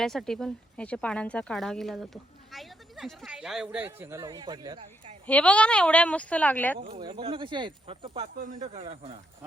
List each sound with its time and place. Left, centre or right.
0.0 s speech: centre
5.2 s speech: centre
6.7 s speech: centre